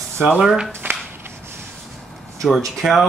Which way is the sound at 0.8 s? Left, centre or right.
Right.